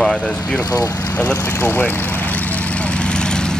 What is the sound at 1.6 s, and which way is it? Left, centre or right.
Speech, left.